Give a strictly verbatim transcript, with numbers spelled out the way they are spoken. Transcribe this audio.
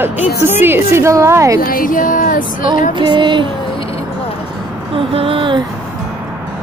To see see the light. Yes. Okay. Uh-huh.